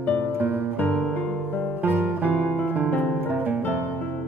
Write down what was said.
(no speech)